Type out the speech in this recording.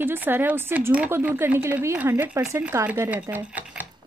जो सर है उससे जुओं को दूर करने के लिए भी 100% कारगर रहता है।